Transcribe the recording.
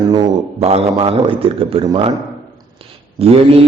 பாகமாக வைத்திருக்க பெருமான். எழில்.